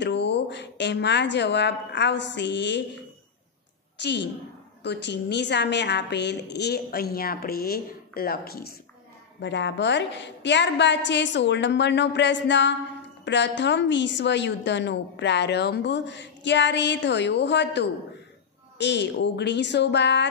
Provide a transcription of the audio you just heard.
મિત્રો, એમાં જવાબ આવશે ચીન. તો ચીનની સામે આપેલ એ અહીંયા આપણે લખીશું, બરાબર? ત્યારબાદ છે 16 નંબરનો પ્રશ્ન, પ્રથમ વિશ્વયુદ્ધનો પ્રારંભ ક્યારે થયો હતો? એ 1912.